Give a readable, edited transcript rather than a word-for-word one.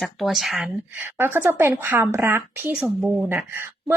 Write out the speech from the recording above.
จากตัวฉัน มันก็จะเป็นความรักที่สมบูรณ์อะเมื่อ